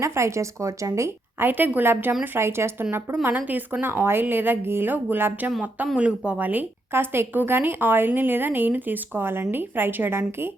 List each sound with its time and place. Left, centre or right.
0.0 s speech: right
1.4 s a woman's voice: right
3.2 s speech: right
6.0 s speech: centre; by 10.5 s right